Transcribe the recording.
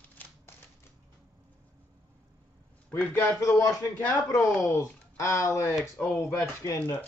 We've got for the Washington Capitals, Alex Ovechkin